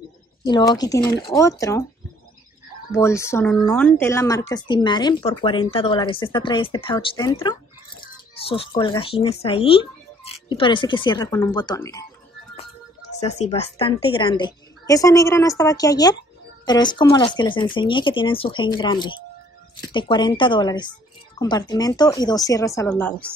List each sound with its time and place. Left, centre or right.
0.5 s speech: centre
2.9 s speech: centre
13.1 s speech: left; by 23.3 s centre